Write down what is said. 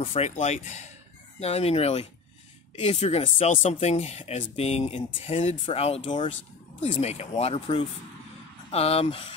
Freight Light. No, I mean really, if you're going to sell something as being intended for outdoors, please make it waterproof.